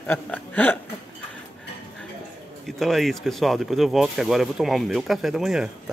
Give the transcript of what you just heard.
Então é isso, pessoal. Depois eu volto, que agora eu vou tomar o meu café da manhã, tá?